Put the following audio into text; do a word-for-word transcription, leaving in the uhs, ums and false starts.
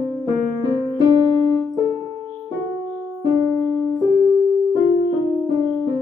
(no speech)